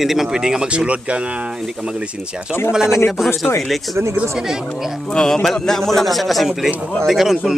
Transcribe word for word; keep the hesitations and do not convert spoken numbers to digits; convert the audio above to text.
Hindi man pwede nga magsulod ka nga hindi ka maglisensya. So amo man lang ang ginapangyo sa Felix. Taga Negros ini. Oo, bal- na amo lang na siya kasimple. Di karon kung.